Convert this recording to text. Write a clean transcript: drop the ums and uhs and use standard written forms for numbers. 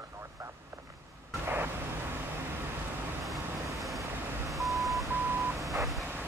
Northbound.